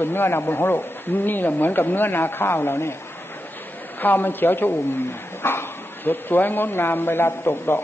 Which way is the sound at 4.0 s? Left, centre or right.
Left.